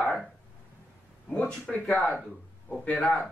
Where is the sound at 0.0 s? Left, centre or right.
Centre.